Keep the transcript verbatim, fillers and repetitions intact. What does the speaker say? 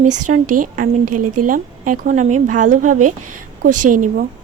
মিশ্রণটি আমি ঢেলে দিলাম। এখন আমি ভালোভাবে কষিয়ে নিব।